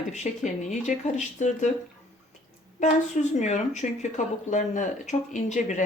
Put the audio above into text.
Edip şekerini iyice karıştırdık. Ben süzmüyorum çünkü kabuklarını çok ince bir